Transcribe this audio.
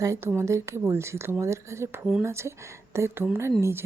তাই তোমাদেরকে বলছি, তোমাদের কাছে ফোন আছে, তাই তোমরা নিজে।